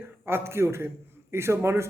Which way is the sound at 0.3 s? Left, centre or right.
Right.